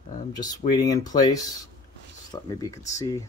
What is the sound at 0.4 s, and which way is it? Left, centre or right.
Speech, centre.